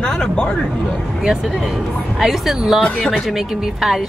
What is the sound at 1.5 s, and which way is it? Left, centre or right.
Speech, centre.